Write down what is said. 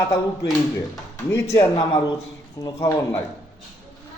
মাথা উপরে উঠে, নিচে আর নামার ওর কোনো খবর নাই।